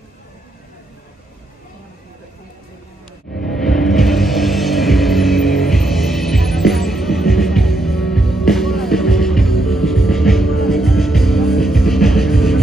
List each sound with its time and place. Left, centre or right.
3.4 s music: centre